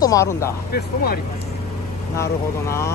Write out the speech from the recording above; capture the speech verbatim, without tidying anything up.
トもあるんだ。テストもあります。なるほどな。